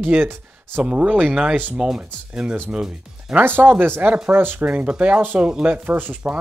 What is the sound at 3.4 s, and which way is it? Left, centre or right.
Speech, right.